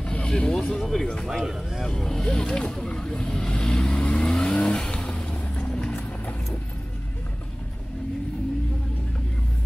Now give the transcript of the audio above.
コース作りがうまいんだよね。